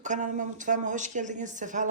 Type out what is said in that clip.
Kanalıma, mutfağıma hoş geldiniz. Sefalar.